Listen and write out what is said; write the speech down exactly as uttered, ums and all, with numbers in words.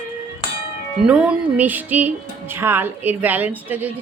নুন, মিষ্টি, ঝাল এর ব্যালেন্সটা যদি।